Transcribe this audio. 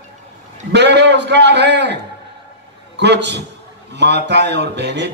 बेरोजगार हैं, कुछ माताएं और बहनें।